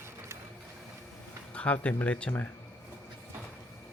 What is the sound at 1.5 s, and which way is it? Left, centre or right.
Speech, centre.